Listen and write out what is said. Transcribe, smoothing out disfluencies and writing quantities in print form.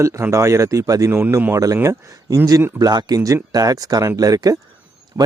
2011 மாடலுங்க. Engine black engine, tax கரண்ட்டில் இருக்குது.